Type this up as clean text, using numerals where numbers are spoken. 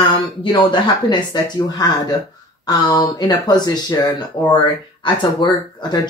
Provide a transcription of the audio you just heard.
You know, the happiness that you had in a position or at a work, at a